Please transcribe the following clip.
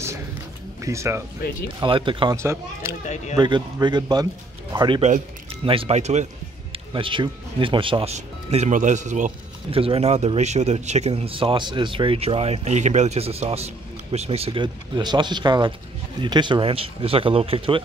Peace out. Reggie? I like the concept. I like the idea. Very good, very good bun. Hearty bread. Nice bite to it. Nice chew. Needs more sauce. Needs more lettuce as well. Because right now the ratio of the chicken and sauce is very dry and you can barely taste the sauce, which makes it good. The sauce is kind of like, you taste the ranch. There's like a little kick to it.